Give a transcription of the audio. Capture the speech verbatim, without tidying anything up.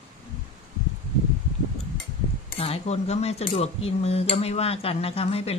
หลายคนก็ไม่สะดวกกินมือก็ไม่ว่ากันนะคะไม่เป็น